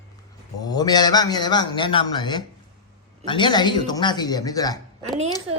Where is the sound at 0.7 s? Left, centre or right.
Centre.